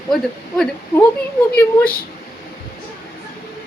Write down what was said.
ওই মুগলি মুগলি মুস।